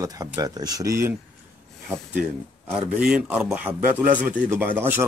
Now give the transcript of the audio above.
3 حبات، 20 حبتين، 40 4 حبات، ولازم تعيدوا بعد 10.